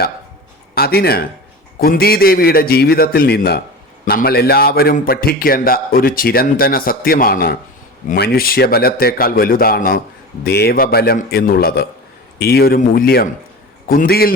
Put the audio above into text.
അതിന് കുന്തിദേവിയുടെ ജീവിതത്തിൽ നിന്ന് നമ്മൾ എല്ലാവരും പഠിക്കേണ്ട ഒരു ചിരന്തന സത്യമാണ് മനുഷ്യബലത്തേക്കാൾ വലുതാണ് ദേവബലം എന്നുള്ളത്. ഈ ഒരു മൂല്യം കുന്തിയിൽ